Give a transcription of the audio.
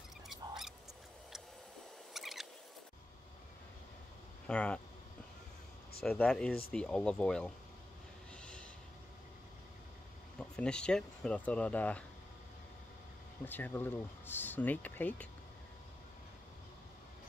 That's mine. Alright, so that is the olive oil. Not finished yet, but I thought I'd let you have a little sneak peek.